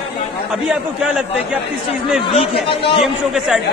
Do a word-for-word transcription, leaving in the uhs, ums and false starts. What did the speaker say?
अभी आपको क्या लगता है कि आप किस चीज में वीक हैं गेम शो के साइड?